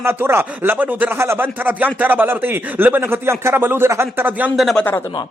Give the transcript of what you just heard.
Tura Labanu Dirhala Bantara Diantara Balati Lebana Katian Karabalu Dirhantara Diandana Bataratana.